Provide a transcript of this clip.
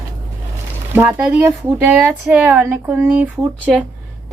ভাতটা এদিকে ফুটে গেছে, অনেকক্ষণই ফুটছে।